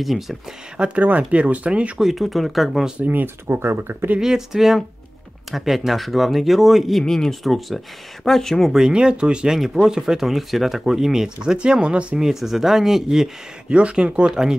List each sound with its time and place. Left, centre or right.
0.0 s speech: centre
0.7 s speech: right
2.0 s speech: centre
3.0 s speech: right
4.2 s speech: centre
12.2 s speech: centre
13.7 s speech: centre